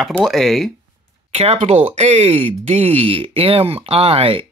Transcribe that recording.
Capital A, capital A D M I.